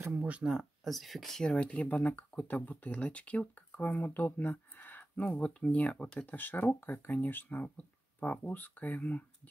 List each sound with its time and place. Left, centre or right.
0.6 s speech: centre
1.4 s speech: left
4.7 s a sound: left
5.1 s speech: left
6.1 s speech: left